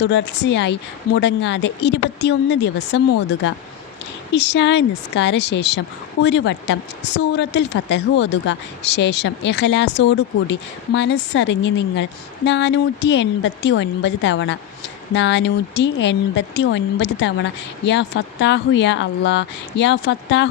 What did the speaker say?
തുടർച്ചയായി മുടങ്ങാതെ 21 ദിവസം ഓതുക. ഇശാ നിസ്കാര ശേഷം ഒരു വട്ടം സൂറത്തുൽ ഫതഹ് ഓതുക. ശേഷം ഇഖ്ലാസോടുകൂടി മനസ്സറിഞ്ഞ് നിങ്ങൾ 489 തവണ, 489 തവണ യാ ഫത്താഹു യാ അല്ലാ, യാ ഫത്താഹു.